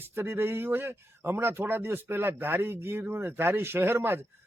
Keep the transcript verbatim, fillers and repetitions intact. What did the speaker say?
વિસ્તરી રહી હોય. હમણાં થોડા દિવસ પહેલા ધારી ગીર, ધારી શહેરમાં જ.